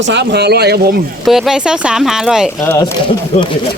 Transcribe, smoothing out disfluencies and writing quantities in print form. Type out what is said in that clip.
3,500ครับผม เปิดไว้23,500 เออสามตัวนี่